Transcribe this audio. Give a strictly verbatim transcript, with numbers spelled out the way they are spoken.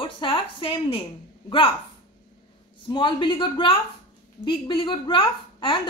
Have same name, grass. Small billy goat Gruff, big billy goat Gruff and.